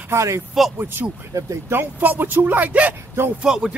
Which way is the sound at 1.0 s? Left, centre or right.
Right.